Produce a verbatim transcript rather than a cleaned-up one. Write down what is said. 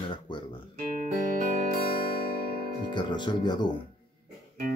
Primeras cuerdas y que resuelve a do.